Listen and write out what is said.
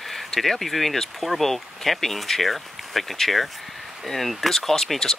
Today I'll be reviewing this portable camping chair, picnic chair, and this cost me just